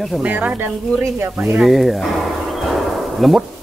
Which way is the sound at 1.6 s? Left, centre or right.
Centre.